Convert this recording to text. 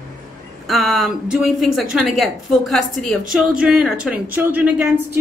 Doing things like trying to get full custody of children or turning children against you.